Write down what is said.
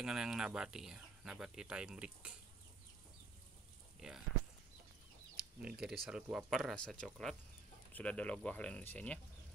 Dengan yang nabati ya, nabati time break ya. Ini jadi salut wafer rasa coklat, sudah ada logo halal Indonesia nya.